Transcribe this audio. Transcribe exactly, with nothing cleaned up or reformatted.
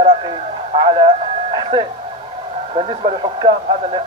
العراقي علاء حسين. بالنسبة لحكام هذا اللقاء.